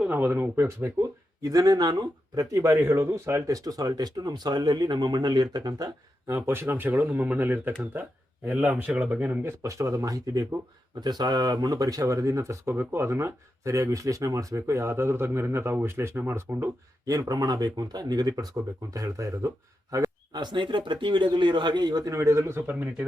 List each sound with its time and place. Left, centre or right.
0.0 s speech: right
1.4 s speech: right
2.8 s speech: right
6.2 s speech: right; by 9.4 s centre
9.4 s speech: right
11.0 s speech: right
17.1 s speech: right
20.3 s speech: right
22.1 s speech: right
22.7 s speech: centre